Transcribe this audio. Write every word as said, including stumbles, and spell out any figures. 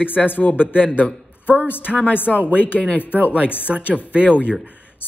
Successful, but then the first time I saw weight gain, I felt like such a failure.